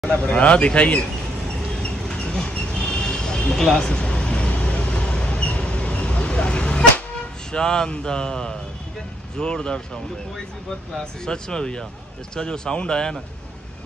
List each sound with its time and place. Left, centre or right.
0.0 s a man's voice: left
2.1 s a sound: centre
2.5 s vehicle: left
7.5 s a man's voice: centre
11.2 s a man's voice: centre